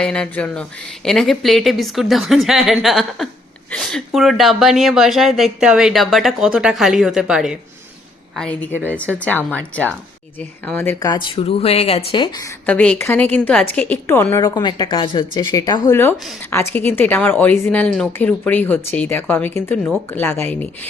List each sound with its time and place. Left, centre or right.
0.0 s speech: centre; by 12.5 s left
12.6 s speech: centre